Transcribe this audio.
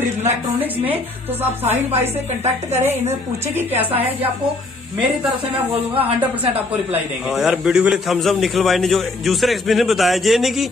Electronics में, तो आप साहिल भाई से कांटेक्ट करें, इन्हें पूछे कि कैसा है ये, आपको मेरी तरफ से मैं बोल दूंगा 100% आपको रिप्लाई देंगे। हाँ यार, वीडियो के लिए थम्स अप। निखिल भाई ने जो यूजर एक्सपीरियंस बताया, ये नहीं कि।